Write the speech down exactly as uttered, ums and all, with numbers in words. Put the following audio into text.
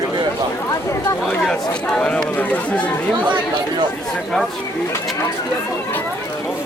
Kolay gelsin. Merhabalar. Nasılsın? İyi misin? Lise kaç?